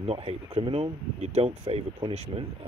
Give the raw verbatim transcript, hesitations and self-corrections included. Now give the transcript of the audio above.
Not hate the criminal. You don't favour punishment.